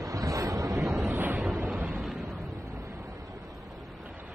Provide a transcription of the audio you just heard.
(no speech)